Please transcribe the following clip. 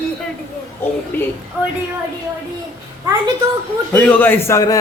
ഓടി ഓടി ഓടി. അയ്യോ ഗൈസ്, അങ്ങനെ.